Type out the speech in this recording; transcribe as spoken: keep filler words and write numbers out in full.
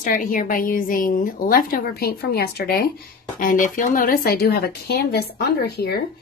Start here by using leftover paint from yesterday, and if you'll notice, I do have a canvas under here.